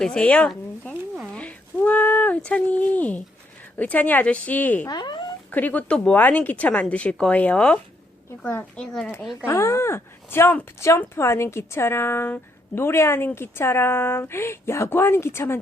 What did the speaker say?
계세요? 안 됐네. 우와, 의찬이. 의찬이 아저씨. 그리고 또 뭐 하는 기차 만드실 거예요? 이거랑 이거랑 이거랑. 아, 점프, 점프하는 기차랑 노래하는 기차랑 야구하는 기차.